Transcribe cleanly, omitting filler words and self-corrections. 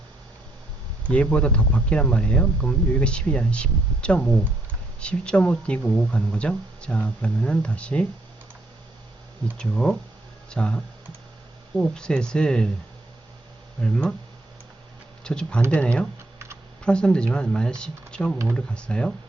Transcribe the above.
얘보다 더 바뀌란 말이에요. 그럼 여기가 10이잖아요. 10.5. 10.5 띄고 5 가는 거죠. 자, 그러면은 다시 이쪽. 자, offset을 얼마? 저쪽 반대네요. 플러스 하면 되지만 마이너스 10.5를 갔어요.